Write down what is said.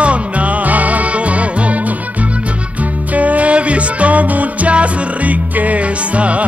He visto muchas riquezas.